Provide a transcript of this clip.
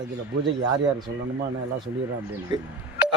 இதில் பூஜைக்கு யார் யார் சொல்லணுமோ நான் எல்லாம் சொல்லிடுறேன் அப்படின்னு.